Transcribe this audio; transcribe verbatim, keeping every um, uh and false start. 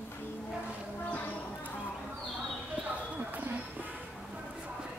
Okay.